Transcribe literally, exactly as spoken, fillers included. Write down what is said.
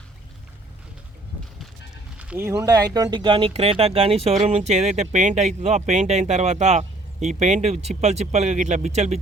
ఈ Hyundai I ట్వంటీకి కానీ క్రేటాకి కానీ షోరూమ్ నుంచి ఏదైతే పెయింట్ అవుతుందో, ఆ పెయింట్ అయిన తర్వాత ఈ పెయింట్ చిప్పలు చిప్పలుగా ఇట్లా బిచ్చలు.